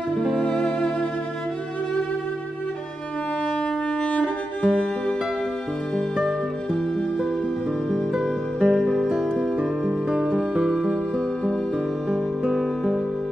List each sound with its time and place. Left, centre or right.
0.4 s music: left
4.0 s music: left
6.2 s music: centre
8.1 s music: centre
9.6 s music: right
10.3 s music: centre
12.1 s music: centre